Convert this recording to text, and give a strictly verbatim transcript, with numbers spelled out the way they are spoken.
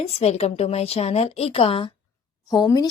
Friends, welcome to my channel. ఇక home.